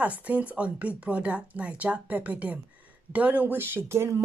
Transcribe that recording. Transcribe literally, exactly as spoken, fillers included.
Her stint on Big Brother Naija Pepper Dem, during which she gained.